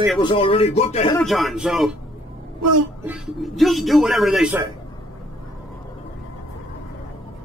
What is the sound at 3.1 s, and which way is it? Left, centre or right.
Speech, centre.